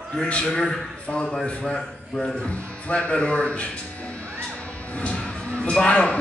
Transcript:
Green Sugar, followed by Flatbed Orange. The bottom.